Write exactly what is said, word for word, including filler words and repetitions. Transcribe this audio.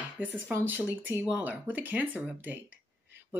This is from Shaleek T. Waller with a cancer update.